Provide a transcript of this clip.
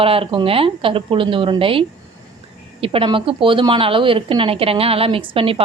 இருக்குங்க கருப்பு உளுந்து உருண்டை. இப்போ நமக்கு போதுமான அளவு இருக்குதுன்னு நினைக்கிறேங்க. நல்லா மிக்ஸ் பண்ணி.